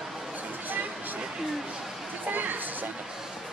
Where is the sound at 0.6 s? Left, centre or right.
Right.